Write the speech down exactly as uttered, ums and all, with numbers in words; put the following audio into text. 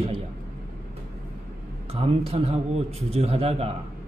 하여 감탄하고 주저하다가.